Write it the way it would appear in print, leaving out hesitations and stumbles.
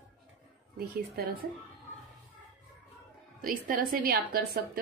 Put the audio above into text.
देखिए इस तरह से, तो इस तरह से भी आप कर सकते हो।